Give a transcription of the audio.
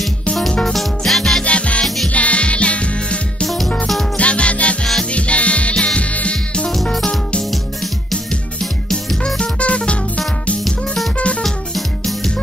Zaba zaba dilala. Zaba zaba dilala.